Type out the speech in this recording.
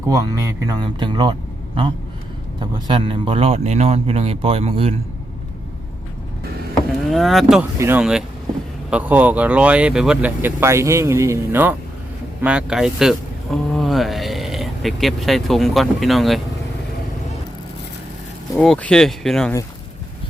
กว้างแน่พี่น้องเอ้ย จึงรอดเนาะ แต่บ่ซั่นนี่บ่รอดแน่นอนพี่น้องเอ้ย ปล่อยหม่องอื่น โต พี่น้องเอ้ย ปลาค่อก็ลอยไปเบิดเลย อยากไปแฮงอีหลีนี่เนาะ มาไกลเติบ โอ้ย ไปเก็บใส่ถุงก่อนพี่น้องเอ้ย โอเคพี่น้องเอ้ย